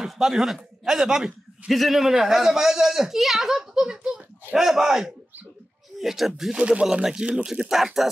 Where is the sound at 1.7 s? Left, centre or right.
Centre.